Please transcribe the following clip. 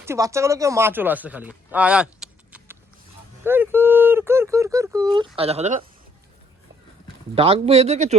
বাচ্চাগুলোকে মা চলে আসছে খালি। আয় আয়, কুরকুর কুরকুর কুরকুর। আয় দেখো দেখো, ডাকবো এদেরকে।